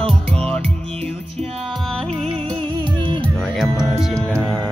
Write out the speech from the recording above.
Rồi em xin.